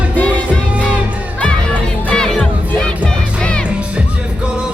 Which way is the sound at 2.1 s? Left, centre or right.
Centre.